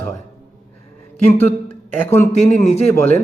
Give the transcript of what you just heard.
হয়। কিন্তু এখন তিনি নিজেই বলেন।